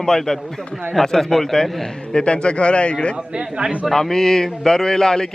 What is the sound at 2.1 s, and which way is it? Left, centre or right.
Speech, centre.